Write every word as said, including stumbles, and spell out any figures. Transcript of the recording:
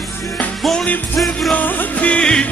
Molim te vrati.